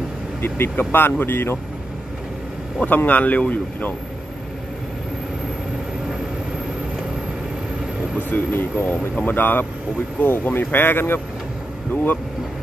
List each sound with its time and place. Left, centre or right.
0.4 s speech: left
2.9 s speech: left
8.3 s speech: left